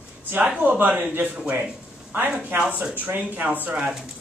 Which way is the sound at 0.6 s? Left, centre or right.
Right.